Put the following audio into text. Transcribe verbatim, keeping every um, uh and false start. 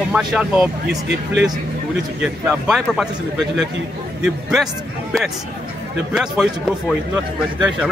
Commercial hub is a place we need to get. If you are buying properties in Ibeju-Lekki, the best bet, the best for you to go for is not residential.